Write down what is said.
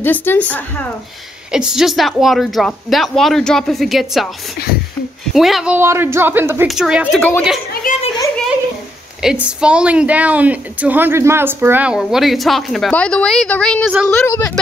Distance? How? It's just that water drop. That water drop if it gets off. We have a water drop in the picture. We have to go again. Again, again, again. It's falling down 200 miles per hour. What are you talking about? By the way, the rain is a little bit